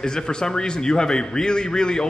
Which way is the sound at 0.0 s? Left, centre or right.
Centre.